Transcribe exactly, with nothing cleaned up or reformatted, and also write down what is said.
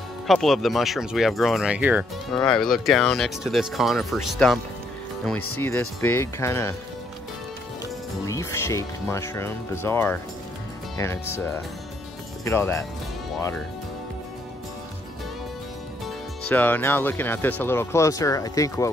A couple of the mushrooms we have growing right here. All right, we look down next to this conifer stump and we see this big kind of leaf-shaped mushroom, bizarre. And it's, uh, look at all that water. So now looking at this a little closer, I think what